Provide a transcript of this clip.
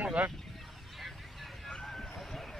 Vamos a ver.